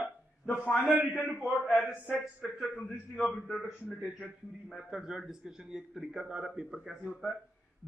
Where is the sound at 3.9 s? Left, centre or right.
Centre.